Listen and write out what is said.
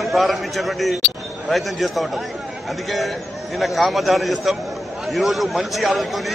ప్రారంభించేటువంటి ప్రయత్నం చేస్తూ ఉంటాం. అందుకే నిన్న కామదహనం చేస్తాం. ఈరోజు మంచి ఆలోచనతోని.